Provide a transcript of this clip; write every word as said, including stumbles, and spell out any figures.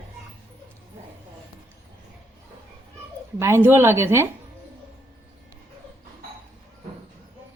બાંધ્યો લાગે છે.